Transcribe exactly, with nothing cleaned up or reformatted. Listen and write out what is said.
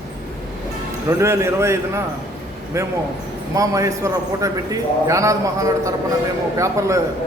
రెండు వేల ఇరవై ఐదున మేము ఉమామహేశ్వరరావు ఫోటో పెట్టి యానాది మహానాడు తరపున మేము పేపర్లు.